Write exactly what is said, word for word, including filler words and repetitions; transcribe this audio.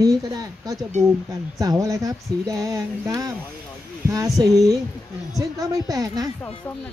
นี้ก็ได้ก็จะบูมกันเสาอะไรครับ สีแดงด้าม ทาสี ซึ่งก็ไม่แปลกนะ เสาส้มนะ